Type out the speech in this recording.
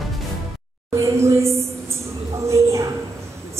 Linguist Albania.